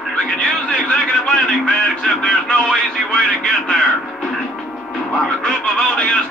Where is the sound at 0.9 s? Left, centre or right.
Centre.